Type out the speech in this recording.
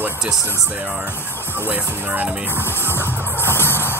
What distance they are away from their enemy.